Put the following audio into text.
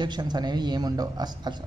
Objections అనేవి ఏముండవు.